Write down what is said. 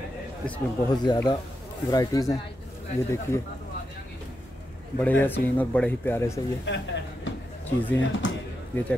इसमें बहुत ज़्यादा वैरायटीज़ हैं। ये देखिए, बड़े ही हसीन और बड़े ही प्यारे से ये चीज़ें हैं। ये चेक।